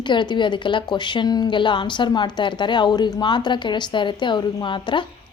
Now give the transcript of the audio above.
ಕೇಳ್ತೀವಿ ಅದಕ್ಕೆಲ್ಲ ಕ್ವಶನ್ಗೆಲ್ಲ ಆನ್ಸರ್ ಮಾಡ್ತಾ ಇರ್ತಾರೆ. ಅವ್ರಿಗೆ ಮಾತ್ರ ಕೇಳಿಸ್ತಾ ಇರುತ್ತೆ, ಅವ್ರಿಗೆ ಮಾತ್ರ.